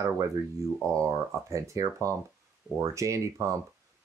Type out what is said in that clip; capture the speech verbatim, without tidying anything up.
Whether you are a Pentair pump or a Jandy pump.